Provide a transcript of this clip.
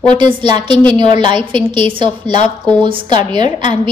What is lacking in your life in case of love, goals, career, and we